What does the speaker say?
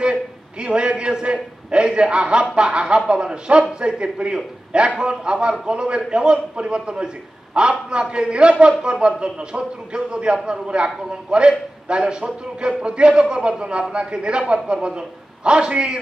কি হয়ে গিয়েছে? এই যে আহাব্বা, আহাব্বা মানে সবচাইতে প্রিয়। এখন আমার কলবের এমন পরিবর্তন হয়েছে, আপনাকে নিরাপদ করবার জন্য, শত্রু কেউ যদি আপনার উপরে আক্রমণ করে তাহলে শত্রুকে প্রতিহত করবার জন্য, আপনাকে নিরাপদ করবার জন্য হাসির।